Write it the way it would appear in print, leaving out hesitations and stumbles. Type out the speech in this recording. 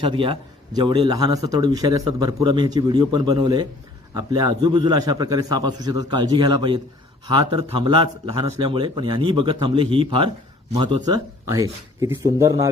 लक्षात घ्या, जेवढे लहान असतात तेवढे विषारी असतात. भरपूर आम्ही ह्याचे व्हिडिओ पण बनवले. आपल्या आजूबाजूला अशा प्रकारे साप असू शकतात, काळजी घ्यायला पाहिजेत. हा तर थांबलाच लहान असल्यामुळे, पण यांनी बघत थांबले, ही फार महत्वाचं आहे. किती सुंदर नाग.